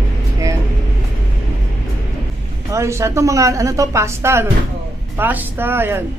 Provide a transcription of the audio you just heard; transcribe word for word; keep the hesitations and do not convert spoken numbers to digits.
Ayan. Ay, sa itong mga, ano to, pasta, ano? Pasta, ayan.